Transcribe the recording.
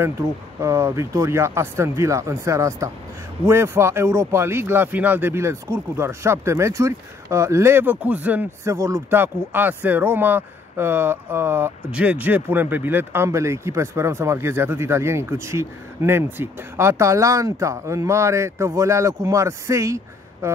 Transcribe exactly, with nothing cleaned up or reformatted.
Pentru uh, victoria Aston Villa în seara asta. UEFA Europa League, la final de bilet scurt cu doar șapte meciuri. Uh, Leverkusen se vor lupta cu A S Roma. Uh, uh, G G punem pe bilet, ambele echipe sperăm să marcheze atât italienii cât și nemții. Atalanta în mare tăvăleală cu Marseille.